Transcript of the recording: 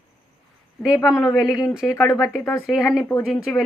దీపములు వెలిగించి కడుబత్తితో శ్రీహరిని పూజించి.